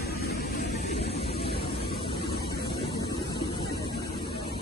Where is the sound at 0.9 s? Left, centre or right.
Centre.